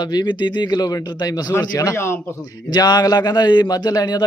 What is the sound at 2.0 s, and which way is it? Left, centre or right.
Speech, left.